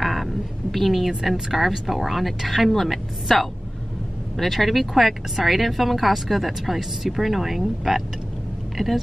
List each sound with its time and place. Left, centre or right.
0.0 s a woman's voice: centre
8.8 s speech: centre